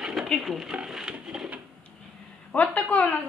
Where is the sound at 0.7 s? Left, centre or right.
Centre.